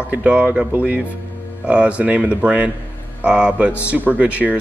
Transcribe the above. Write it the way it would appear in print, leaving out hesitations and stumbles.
Rocket Dog, I believe, is the name of the brand. But super good shears.